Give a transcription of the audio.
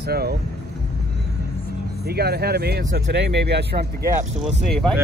So he got ahead of me, and so today maybe I shrunk the gap, so we'll see. If I